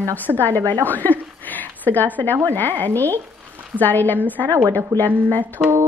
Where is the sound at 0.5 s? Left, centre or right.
Right.